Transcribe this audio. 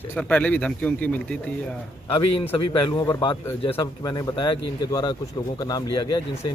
Sir, पहले भी धमकी उमकी मिलती थी या? अभी इन सभी पहलुओं पर बात, जैसा कि मैंने बताया कि इनके द्वारा कुछ लोगों का नाम लिया गया जिनसे।